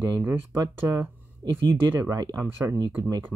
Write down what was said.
Dangerous, but if you did it right, I'm certain you could make some.